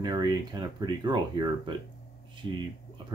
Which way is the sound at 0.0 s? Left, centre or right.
Centre.